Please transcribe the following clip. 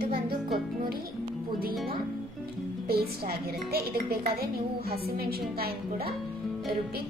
ಇದು ಬಂದು ಕೊತ್ತಂಬರಿ ಪುದೀನ ಪೇಸ್ಟ್ ಆಗಿರುತ್ತೆ. ಇದಕ್ಕೆ ಬೇಕಾದರೆ ನೀವು ಹಸಿಮೆಣಸಿನ್ಕಾಯಿನ ಕೂಡ ರುಬ್ಬಿ.